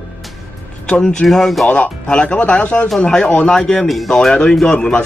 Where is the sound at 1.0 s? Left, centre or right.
Centre.